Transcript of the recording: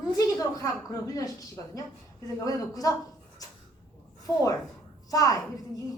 움직이도록 하라고 그런 훈련을 시키시거든요. 그래서 여기다 놓고서 4, 5 이렇게.